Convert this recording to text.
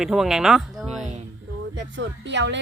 เป็นห่วงหยังเนาะ โดย แม่น โดยแบบโสดเปรียวเลย